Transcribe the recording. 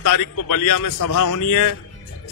तारीख को बलिया में सभा होनी है।